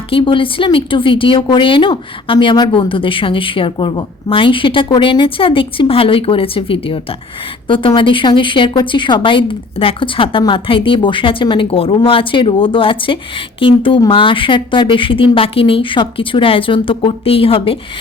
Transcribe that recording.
মাকেই বলেছিলাম একটু ভিডিও করে এনো, আমি আমার বন্ধুদের সঙ্গে শেয়ার করব। মাই সেটা করে এনেছে আর দেখছি ভালোই করেছে ভিডিওটা। তো তোমাদের সঙ্গে শেয়ার করছি। সবাই দেখো ছাতা মাথায় দিয়ে বসে আছে, মানে গরমও আছে রোদও আছে, কিন্তু মা আসার তো আর বেশি দিন বাকি নেই, সব কিছুর আয়োজন তো করতেই হবে।